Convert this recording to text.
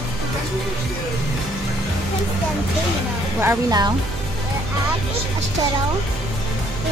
You can stand too, you know. Where are we now? We're at a shuttle.